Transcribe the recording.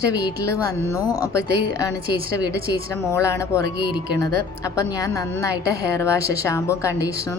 വീട്ടിൽ വന്നു. അപ്പോൾ ഇത് ആണ് ചേച്ചിയുടെ വീട്. ചേച്ചിയുടെ മോളാണ് പുറകെ ഇരിക്കണത്. അപ്പം ഞാൻ നന്നായിട്ട് ഹെയർ വാഷ്, ഷാമ്പും കണ്ടീഷണറും.